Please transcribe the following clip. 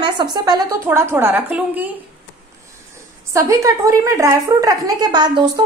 मैं सबसे पहले तो थोड़ा थोड़ा रख लूंगी। सभी कटोरी में ड्राई फ्रूट रखने के बाद दोस्तों